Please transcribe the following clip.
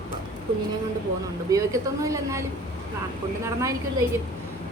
കുഞ്ഞിനെ കൊണ്ട് പോകുന്നുണ്ട്. ഉപയോഗിക്കത്തൊന്നുമില്ല, എന്നാലും കൊണ്ട് നടന്നാൽ എനിക്കൊരു ധൈര്യം.